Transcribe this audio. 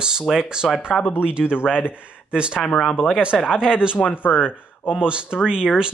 slick, so I'd probably do the red this time around. But like I said, I've had this one for almost 3 years.